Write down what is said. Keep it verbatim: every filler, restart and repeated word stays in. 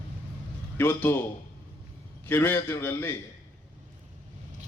ಇವತ್ತು ಕೆಲವೇ ದಿನಗಳಲ್ಲಿ.